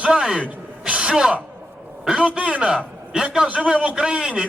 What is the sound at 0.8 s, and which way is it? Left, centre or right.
Speech, right.